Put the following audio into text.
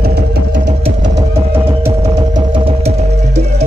(no speech)